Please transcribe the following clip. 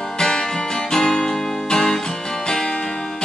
(no speech)